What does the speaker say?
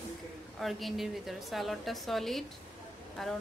অর্গেন্ডির ভিতরে, সালোয়ারটা সলিড আর।